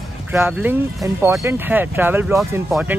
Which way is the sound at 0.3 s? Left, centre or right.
Centre.